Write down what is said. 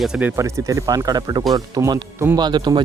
ಸದ್ಯದ ಪರಿಸ್ಥಿತಿಯಲ್ಲಿ PAN card update ಕೂಡ ತುಂಬ ತುಂಬ ಅಂದರೆ ತುಂಬ.